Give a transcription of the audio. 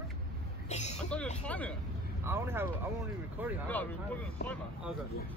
I thought you were timing it. I'm only recording. Yeah, recording the timer. Okay.